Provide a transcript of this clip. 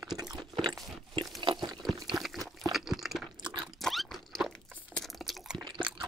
(no speech)